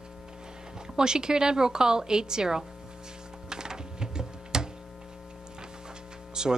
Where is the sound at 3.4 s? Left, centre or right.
Right.